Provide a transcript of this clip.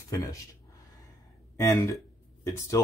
Finished. And it still